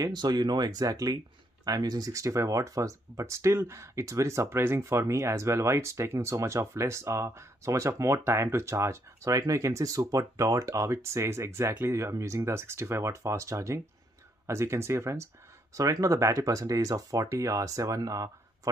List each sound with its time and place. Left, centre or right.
0.0 s speech: right
4.5 s speech: right
15.7 s speech: right